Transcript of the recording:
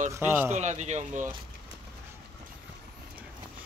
5 ta oladigan bor.